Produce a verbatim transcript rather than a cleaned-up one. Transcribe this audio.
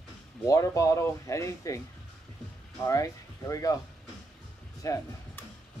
Water bottle, anything. All right, here we go. ten.